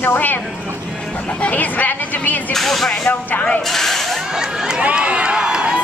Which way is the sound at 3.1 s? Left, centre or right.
Left.